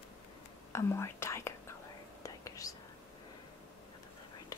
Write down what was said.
A more tiger color. Tigers have a different.